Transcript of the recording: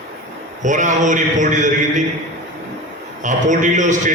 హోరాహోరీ పోటీ జరిగింది. ఆ పోటీలో స్టేట్